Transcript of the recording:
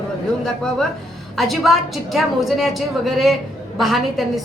घेऊन दाखवावं. अजिबात चिठ्ठ्या मोजण्याचे वगैरे बहाणे त्यांनी.